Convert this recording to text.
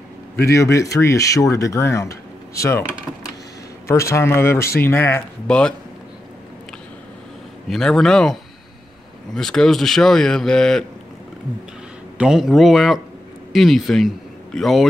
Videobit 3 is shorted to ground. So, first time I've ever seen that, but you never know. And this goes to show you that don't rule out anything. You